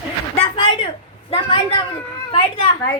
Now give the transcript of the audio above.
The fight, the fight, the fight, the.